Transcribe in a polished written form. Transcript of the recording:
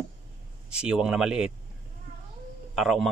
Siwang na maliit para.